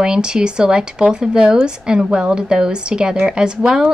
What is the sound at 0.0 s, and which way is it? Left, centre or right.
Speech, centre.